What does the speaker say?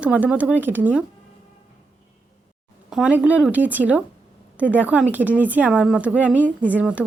তোমাদের মতো করে কেটে নিও। অনেকগুলো রুটি ছিল, তো দেখো আমি কেটে নিয়েছি আমার মতো করে, আমি নিজের মতো।